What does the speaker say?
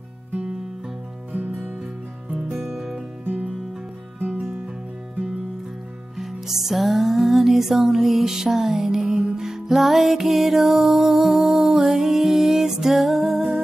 The sun is only shining like it always does.